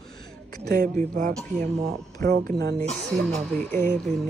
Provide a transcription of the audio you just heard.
K tebi vapijemo, prognani sinovi Evini.